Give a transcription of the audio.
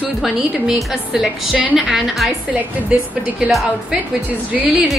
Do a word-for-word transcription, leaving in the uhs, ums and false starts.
To Dhwani to make a selection, and I selected this particular outfit, which is really really